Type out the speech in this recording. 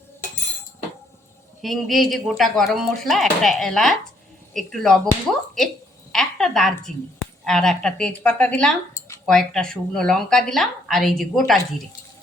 হিং দিয়ে এই যে গোটা গরম মশলা, একটা এলাচ, একটু লবঙ্গ, একটা দারচিনি আর একটা তেজপাতা দিলাম, কয়েকটা শুকনো লঙ্কা দিলাম, আর এই যে গোটা জিরে।